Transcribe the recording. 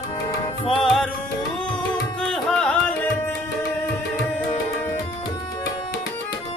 Farooq हाल दिल।